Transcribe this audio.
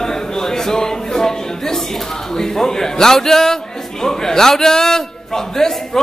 So from this program, Louder! This program, Louder! From this